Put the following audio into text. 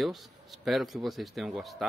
Deus, espero que vocês tenham gostado.